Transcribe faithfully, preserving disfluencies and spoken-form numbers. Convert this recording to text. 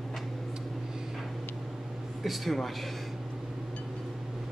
It's too much.